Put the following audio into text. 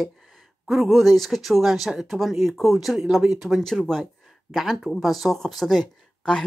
Gurigooda iska joogaan, 11 jir iyo 12 jir waay. Gacanta unbaa soo qabsadee.